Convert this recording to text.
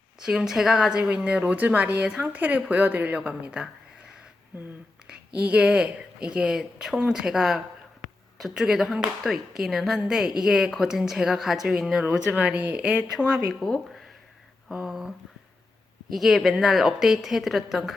지금 제가 가지고 있는 로즈마리의 상태를 보여드리려고 합니다. 이게 총 제가 저쪽에도 한 개 또 있기는 한데 이게 거진 제가 가지고 있는 로즈마리의 총합이고 이게 맨날 업데이트 해드렸던.